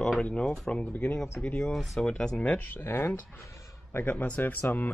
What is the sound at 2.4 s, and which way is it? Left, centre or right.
Speech, left.